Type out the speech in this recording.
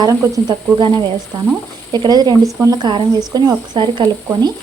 కారం కొంచెం తక్కువగానే వేస్తాను. ఇక్కడైతే 2 స్పూన్ల కారం వేసుకొని ఒకసారి కలుపుకొని.